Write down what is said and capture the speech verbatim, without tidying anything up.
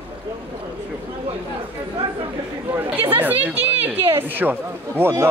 Засветитесь! Еще. Вот, да.